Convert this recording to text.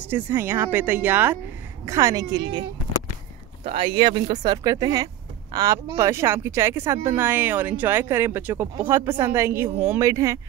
हैं यहाँ पे तैयार खाने के लिए। तो आइए अब इनको सर्व करते हैं। आप शाम की चाय के साथ बनाएं और एंजॉय करें, बच्चों को बहुत पसंद आएंगी, होममेड हैं।